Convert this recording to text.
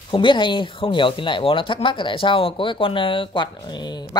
Không biết hay không hiểu thì lại bảo là thắc mắc là tại sao có cái con quạt.